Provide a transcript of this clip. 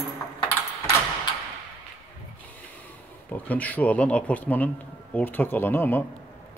Bakın şu alan apartmanın ortak alanı ama